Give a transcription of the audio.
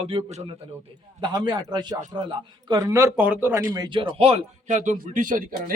दिवे पेटवण्यात आले होते. 10 मे 1818ला कर्नल पॉर्टर आणि मेजर हॉल ह्या दोन ब्रिटिश अधिकाऱ्यांनी.